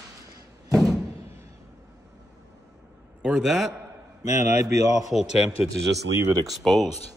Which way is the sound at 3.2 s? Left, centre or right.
Centre.